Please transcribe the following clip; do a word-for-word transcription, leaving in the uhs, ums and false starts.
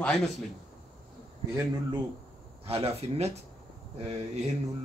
አይመስለኝም። ይህን ሁሉ ኃላፊነት፣ ይህን ሁሉ።